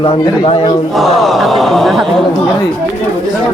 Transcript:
ভাই এখন।